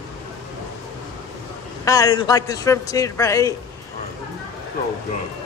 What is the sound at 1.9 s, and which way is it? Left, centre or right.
Speech, centre.